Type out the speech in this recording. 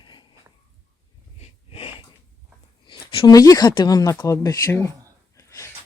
Що ми їхатимемо на кладбище?